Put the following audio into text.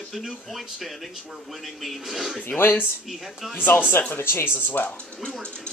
The new point standings where winning means If he wins, he's all set for the chase as well.